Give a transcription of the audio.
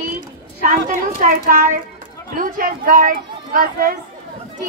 Shantanu Sarkar, blue chest guard versus.